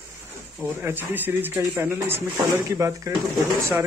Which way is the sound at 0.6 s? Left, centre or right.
Right.